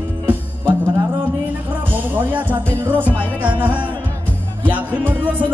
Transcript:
บัตรธรรมดารอบนี้นะครับผมขออนุญาตจัดเป็นร่วมสมัยแล้วกันนะฮะ อยากขึ้นมาร่วมสนุก